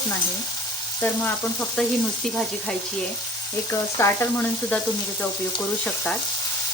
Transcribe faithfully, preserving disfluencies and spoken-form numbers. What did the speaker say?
नाही तर मग आपण फक्त ही नुसती भाजी खायची आहे. एक स्टार्टर म्हणून सुद्धा तुम्ही त्याचा उपयोग करू शकतात.